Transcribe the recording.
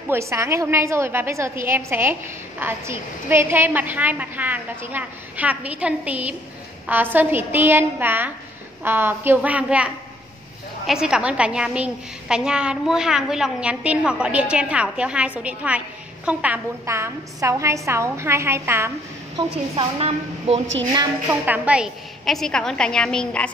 Buổi sáng ngày hôm nay rồi, và bây giờ thì em sẽ chỉ về thêm hai mặt hàng, đó chính là hạc vĩ thân tím, sơn thủy tiên và kiều vàng thôi ạ. Em xin cảm ơn cả nhà mình. Cả nhà mua hàng vui lòng nhắn tin hoặc gọi điện cho em Thảo theo hai số điện thoại 0848 626 228, 0965 495 087. Em xin cảm ơn cả nhà mình đã.